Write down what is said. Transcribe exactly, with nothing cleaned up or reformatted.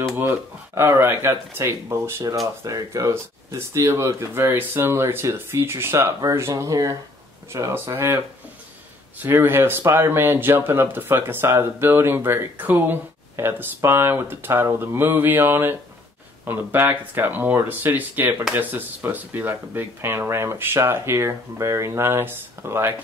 Book. Alright, got the tape bullshit off. There it goes. This steelbook is very similar to the Future Shop version here, which I also have. So here we have Spider-Man jumping up the fucking side of the building. Very cool. Have the spine with the title of the movie on it. On the back, it's got more of the cityscape. I guess this is supposed to be like a big panoramic shot here. Very nice. I like it.